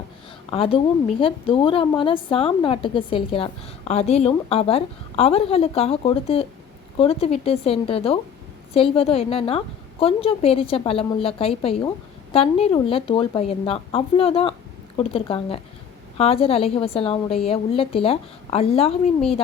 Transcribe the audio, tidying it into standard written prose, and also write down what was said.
அதுவும் மிக தூரமான சாம் நாட்டுக்கு செல்கிறார். அதிலும் அவர் அவர்களுக்காக கொடுத்துவிட்டு செல்வதோ என்னன்னா கொஞ்சம் பேரிச்ச பழமுள்ள கைப்பையும் தண்ணீர் உள்ள தோல் பையன்தான், அவ்வளோதான் கொடுத்துருக்காங்க. ஹாஜர் அலைஹி வஸல்லாமுடைய உள்ளத்தில் அல்லாஹ்வின் மீதான